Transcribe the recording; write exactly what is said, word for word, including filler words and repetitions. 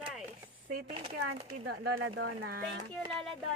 Guys. Say thank you, Auntie Do- Lola Donna. Thank you, Lola Donna.